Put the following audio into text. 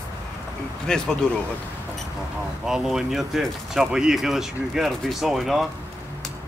Të nesë po durohet. Aha, valloj një ti, qa po hjek edhe që ky kerr pisojnë, a?